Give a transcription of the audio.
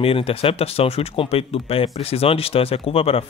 Interceptação, chute com o peito do pé, precisão à distância, curva para